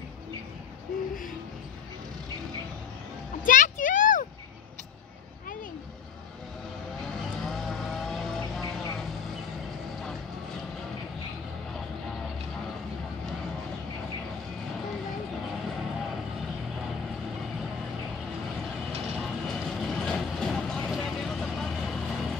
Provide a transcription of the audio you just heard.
चाचू।